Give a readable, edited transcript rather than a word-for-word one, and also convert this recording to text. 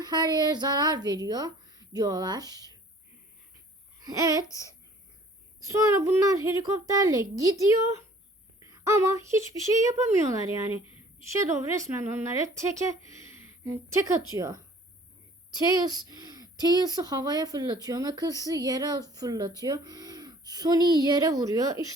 Her yere zarar veriyor diyorlar. Evet. Sonra bunlar helikopterle gidiyor. Ama hiçbir şey yapamıyorlar yani. Shadow resmen onlara tek atıyor. Tails'ı havaya fırlatıyor. Knuckles'ı yere fırlatıyor. Sonic'i yere vuruyor.